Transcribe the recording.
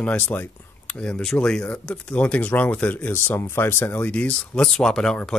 A nice light. And there's really, the only thing that's wrong with it is some 5-cent LEDs. Let's swap it out and replace.